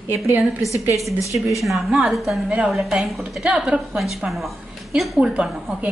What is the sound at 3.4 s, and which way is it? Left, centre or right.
Speech, centre.